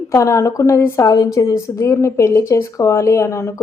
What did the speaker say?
తను అనుకున్నది సాధించింది. సుధీర్ని పెళ్లి చేసుకోవాలి అని.